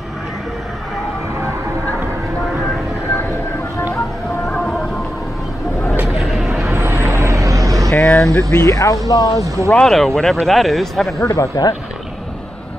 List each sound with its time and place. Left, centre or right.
4.5 s a sound: centre
6.0 s a sound: centre
6.7 s vehicle: right
7.9 s vehicle: left
8.2 s speech: centre
8.5 s speech: left
9.7 s speech: centre
11.1 s speech: left